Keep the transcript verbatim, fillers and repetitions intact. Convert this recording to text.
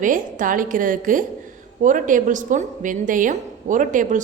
தாளிக்கிறதுக்கு ஒரு table spoon வெந்தயம், ஒரு டேபிள்.